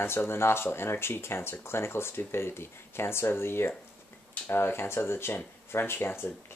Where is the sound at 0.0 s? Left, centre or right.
Left.